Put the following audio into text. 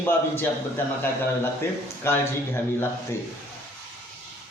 बाबींची त्यांना काय करावी लागते? काळजी घ्यावी लागते.